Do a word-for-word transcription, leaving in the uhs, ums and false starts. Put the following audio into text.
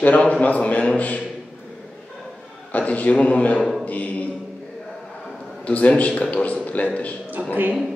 Esperamos mais ou menos atingir um número de duzentos e catorze atletas. Ok. Né?